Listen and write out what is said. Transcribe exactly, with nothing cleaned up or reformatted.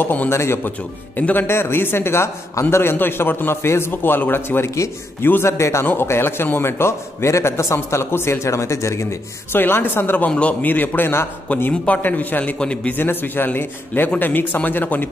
లోపం ఉందనే చెప్పొచ్చు. ఎందుకంటే రీసెంట్గా అందరూ ఎంతో ఇష్టపడుతున్న ఫేస్బుక్ వాళ్ళు కూడా చివరికి యూజర్ డేటాను ఒక ఎలక్షన్ మూమెంట్లో వేరే పెద్ద సంస్థలకు సేల్ చేయడం అయితే జరిగింది. సో ఇలాంటి సందర్భంలో మీరు ఎప్పుడైనా కొన్ని ఇంపార్టెంట్ విషయాల్ని, కొన్ని బిజినెస్ విషయాల్ని, లేకుంటే మీకు సంబంధించిన కొన్ని